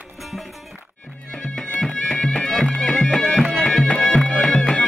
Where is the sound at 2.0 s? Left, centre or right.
Centre.